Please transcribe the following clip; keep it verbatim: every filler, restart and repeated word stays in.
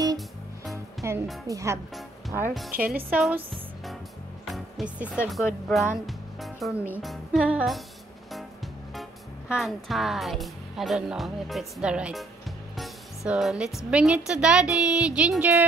And we have our chili sauce. This is a good brand for me. Hantai. I don't know if it's the right. So let's bring it to Daddy. Ginger.